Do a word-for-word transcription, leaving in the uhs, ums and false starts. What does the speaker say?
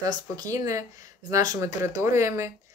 Та спокійне з нашими територіями.